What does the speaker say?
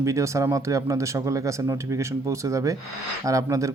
Video ছাড়া মাত্রই আপনাদের সকলের কাছে নোটিফিকেশন পৌঁছে যাবে। আর আপনাদের।